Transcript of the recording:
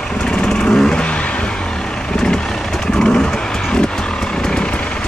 (no speech)